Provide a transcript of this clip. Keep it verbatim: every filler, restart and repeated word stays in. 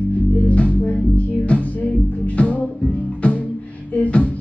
It when you take control, even if.